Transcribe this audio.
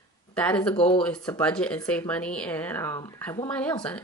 That is the goal, is to budget and save money, and I want my nails done.